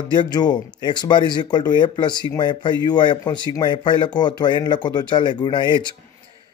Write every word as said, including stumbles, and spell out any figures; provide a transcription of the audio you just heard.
મધ્યક જુઓ, X bar is equal to A plus sigma Fi U I upon sigma Fi લખો અથવા N લખો તો ચાલે, ગુણ્યા એચ.